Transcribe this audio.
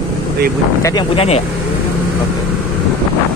Ibu tadi yang punyanya ya? Oke.